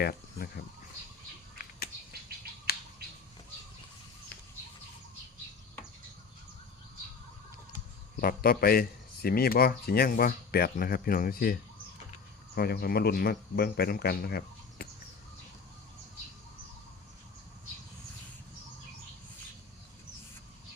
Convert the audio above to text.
8นะครับ รอบต่อไปสิมีบ่สิยังบ่8นะครับ พี่น้องที่ เราจังค่อยมาลุ้นมาเบิ่งไปนำกันนะครับ